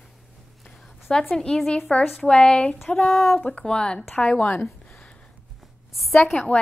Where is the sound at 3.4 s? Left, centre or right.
Left.